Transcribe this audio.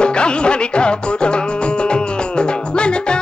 కమ్మని కాపురం. మన.